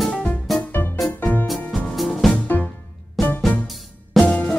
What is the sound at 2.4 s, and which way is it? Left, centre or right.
Music, left.